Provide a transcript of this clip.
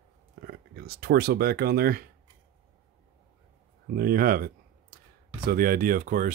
All right, get his torso back on there. And there you have it. So the idea, of course,